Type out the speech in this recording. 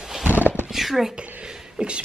Trick.